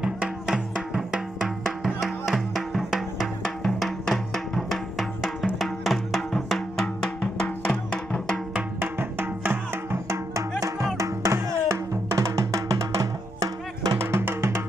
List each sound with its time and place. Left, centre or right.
0.0 s music: centre
3.6 s music: centre
7.3 s music: left
8.7 s music: right
10.0 s music: right
13.9 s music: right